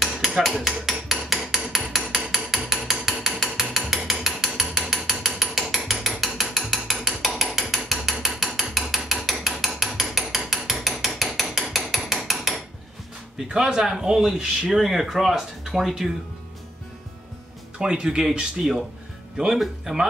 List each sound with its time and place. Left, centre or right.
0.7 s hammer: centre
3.7 s ratchet: centre
7.3 s hammer: centre
13.5 s speech: centre
17.7 s speech: right; by 20.1 s centre